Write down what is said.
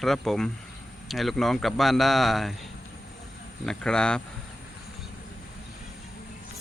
ครับผม ให้ลูกน้องกลับบ้านได้ นะครับ